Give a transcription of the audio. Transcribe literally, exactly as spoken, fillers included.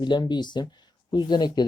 bir isim. Bu yüzden ekledim.